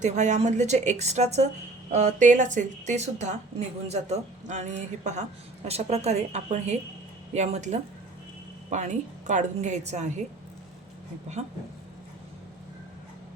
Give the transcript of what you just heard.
तेव्हा यामधलं जे एक्स्ट्राचं तेल असेल ते सुद्धा निघून जातं. आणि हे पहा, अशा प्रकारे आपण हे यामधलं पाणी काढून घ्यायचं आहे. हे पहा.